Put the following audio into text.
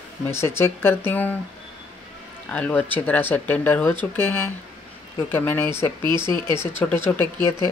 मैं इसे चेक करती हूँ, आलू अच्छी तरह से टेंडर हो चुके हैं क्योंकि मैंने इसे पीस ही ऐसे छोटे छोटे किए थे।